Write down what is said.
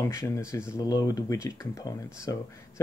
Function. This is load the widget components. So